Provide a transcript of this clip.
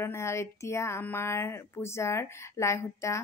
এতিয়া আমাৰ পূজাৰ লাই সূতা।